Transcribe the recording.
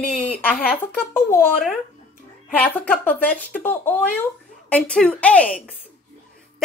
Need a half a cup of water, half a cup of vegetable oil, and 2 eggs.